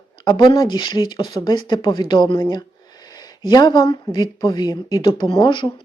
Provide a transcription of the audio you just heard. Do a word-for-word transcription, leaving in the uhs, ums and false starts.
або надішліть особисте повідомлення. Я вам відповім і допоможу.